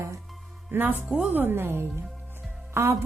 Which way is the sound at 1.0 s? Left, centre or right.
Centre.